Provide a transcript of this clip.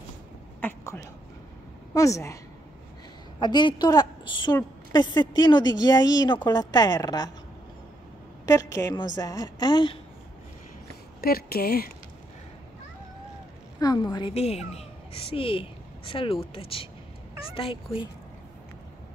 Eccolo. Mosè. Addirittura sul pezzettino di ghiaino con la terra. Perché, Mosè? Eh? Perché? Amore, vieni. Sì, salutaci. Stai qui.